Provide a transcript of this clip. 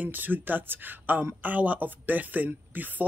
Into that hour of birthing before.